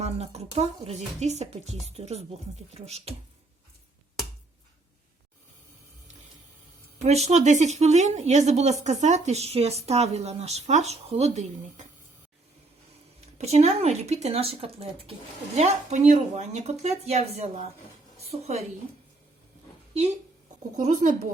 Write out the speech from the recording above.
Манна крупа розійтися по тісту, розбухнути трошки. Пройшло 10 хвилин, я забула сказати, що я ставила наш фарш в холодильник. Починаємо ліпити наші котлетки. Для панірування котлет я взяла сухарі і кукурузне борошно.